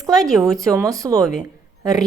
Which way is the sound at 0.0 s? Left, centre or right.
Centre.